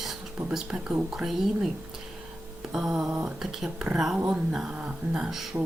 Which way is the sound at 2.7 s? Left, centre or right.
Centre.